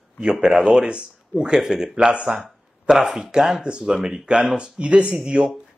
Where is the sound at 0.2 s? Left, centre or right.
Right.